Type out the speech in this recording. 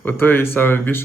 Ото їй саме більше.